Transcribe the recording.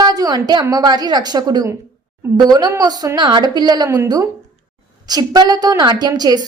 అంటే అమ్మవారి రక్షకుడు. బోనం మోస్తున్న ఆడపిల్లల ముందు చిప్పలతో నాట్యం చేస్తూ.